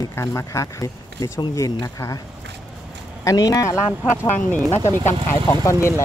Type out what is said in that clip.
มีการมาค้าขายในช่วงเย็นนะคะ อันนี้นะลานพระราชวังนี่น่าจะมีการขายของตอนเย็นแหละ